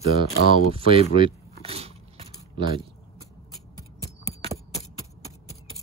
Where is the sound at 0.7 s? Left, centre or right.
Centre.